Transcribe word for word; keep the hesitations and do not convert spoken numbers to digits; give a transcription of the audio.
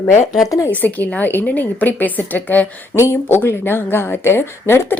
ரத்னா இசக்கிலாம் என்னென்ன இப்படி பேசிட்டு இருக்க, நீயும் போகலைன்னா அங்க ஆத்த நடத்துற.